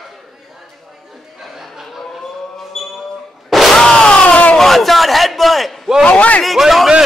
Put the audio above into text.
Oh! Wonton headbutt! Whoa, oh, wait, wait.